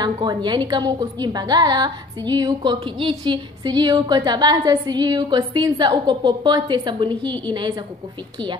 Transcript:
Mlangoni. Yaani kama uko sijui Mbagala, sijui uko Kijichi, sijui uko Tabata, sijui uko Sinza, uko popote, sabuni hii inaweza kukufikia.